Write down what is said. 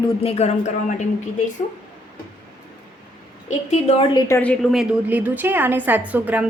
દૂધને ગરમ કરવા માટે મૂકી દઈશું. 1થી 1.5 લીટર જેટલું મેં દૂધ લીધું છે અને 700 ગ્રામ.